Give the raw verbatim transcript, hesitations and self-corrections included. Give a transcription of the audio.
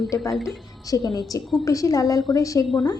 উল্টে পাল্টে সেঁকে নিচ্ছি। খুব বেশি লাল লাল করে সেঁকবো না।